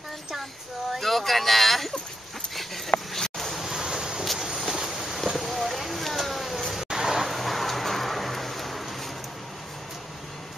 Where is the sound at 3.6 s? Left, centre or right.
Centre.